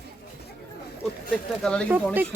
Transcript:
প্রত্যেকটা কালারই কিন্তু অনেক।